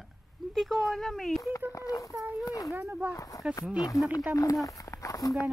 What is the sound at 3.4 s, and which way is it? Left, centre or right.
Speech, right.